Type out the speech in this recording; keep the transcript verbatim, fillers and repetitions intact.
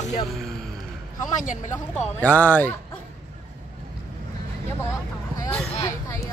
Giùm. Không ai nhìn mày luôn, không có bò mày. Rồi. Dạ bộ. Thầy ơi, thầy thầy.